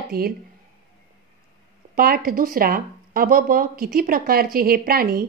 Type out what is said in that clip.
पाठ दुसरा, अबब किती प्रकारचे हे प्राणी.